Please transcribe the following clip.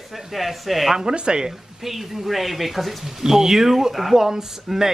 Dare say. I'm going to say it. Peas and gravy, because it's bullshit. You once made.